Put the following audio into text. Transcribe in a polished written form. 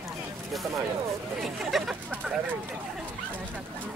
Ja tämän jälkeen.